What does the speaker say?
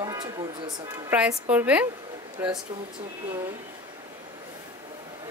হচ্ছে gorgeous. Price পড়বে? প্রাইসটা হচ্ছে আপনার।